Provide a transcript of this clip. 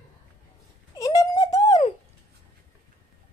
Inom na dun!